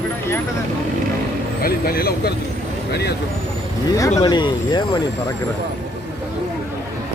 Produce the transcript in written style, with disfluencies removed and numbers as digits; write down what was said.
தனி தனி எல்லாம் உட்கார. தனியாக. இரு மணி, ஏன் மணி பறக்கிற?